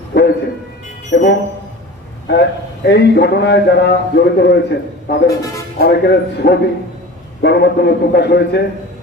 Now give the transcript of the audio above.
হয়েছে এবং এই ঘটনায় যারা জড়িত রয়েছেন তাদের অনেকের ছবি গণমাধ্যমে প্রকাশ হয়েছে।